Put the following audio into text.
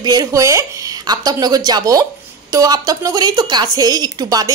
বের হয়ে আফতাবনগর যাব। তো আফতাবনগরেই তো কাছেই, একটু বাদে।